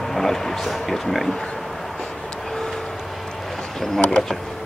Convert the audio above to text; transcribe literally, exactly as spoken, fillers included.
Alihi wa sahbihi ajma'in. Sallallahu.